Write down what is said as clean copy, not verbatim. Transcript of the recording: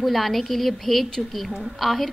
बुलाने के लिए भेज चुकी हूँ। आखिर।